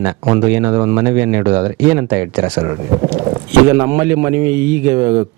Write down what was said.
ಒಂದು ಏನಾದರೂ ಒಂದು ಮನವಿಯನ್ನು ನೀಡೋದಾದ್ರೆ ಏನಂತ ಹೇಳ್ತೀರಾ ಸರ್ ಅವ್ರಿಗೆ? ಈಗ ನಮ್ಮಲ್ಲಿ ಮನವಿ ಈಗ.